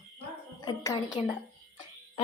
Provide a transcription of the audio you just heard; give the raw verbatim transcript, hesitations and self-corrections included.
അത് കാണിക്കണ്ട.